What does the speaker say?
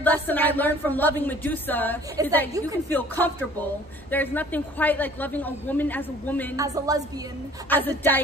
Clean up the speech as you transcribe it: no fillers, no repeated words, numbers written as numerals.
Lesson I learned from loving Medusa is that you can feel comfortable. There's nothing quite like loving a woman as a woman, as a lesbian, as a dyke.